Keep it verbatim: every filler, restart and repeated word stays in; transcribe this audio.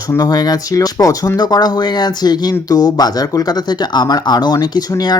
পছন্দ হয়ে গেছিল, পছন্দ করা হয়ে গেছে, কিন্তু বাজার কলকাতা থেকে আমার আরও অনেক কিছু নেওয়ার।